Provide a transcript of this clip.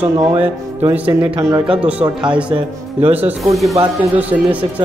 है, तो वहीं सिडनी थंडर का 228 है। लोएस्ट स्कोर की बात करें तो सिडनी सिक्सर।